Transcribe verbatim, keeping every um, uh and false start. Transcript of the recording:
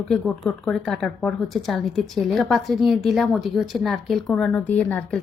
Goat goat করে কাটার পর হচ্ছে চালনিতে ছেলে একটা পাত্রে নিয়ে দিলাম। ওদিকে হচ্ছে নারকেল কোড়ানো দিয়ে নারকেল।